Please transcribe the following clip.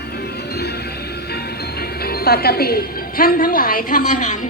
ปกติท่านทั้งหลายทำอาหาร